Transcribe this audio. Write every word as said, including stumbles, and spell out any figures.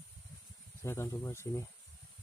Saya akan coba di sini.